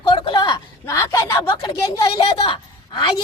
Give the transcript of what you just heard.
కొడుకులు నాకైనా బొక్కడికి ఎంజాయ్ లేదు. ఆ.